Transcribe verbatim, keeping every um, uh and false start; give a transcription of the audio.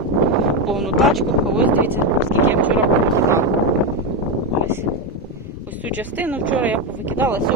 Повну тачку. Ось дивіться, скільки я вчора повикидала. Ось. Ось цю частину вчора я повикидала.